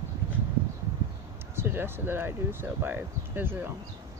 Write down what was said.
Suggested that I do so by Israel.